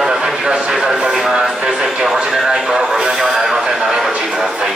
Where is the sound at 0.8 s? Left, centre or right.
Centre.